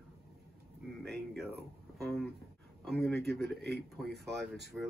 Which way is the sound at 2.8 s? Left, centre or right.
Centre.